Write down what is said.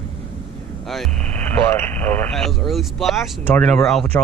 All right. Splash, over. That was early splash. Target over Alpha Charlie.